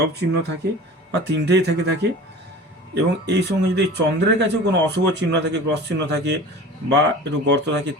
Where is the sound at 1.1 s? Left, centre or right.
Right.